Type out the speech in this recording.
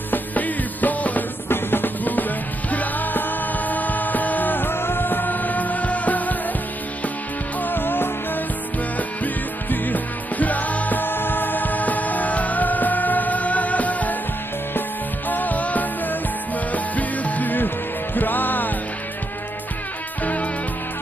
I bolesti bude kraj. Ovo ne sme biti kraj. Ovo ne sme biti kraj.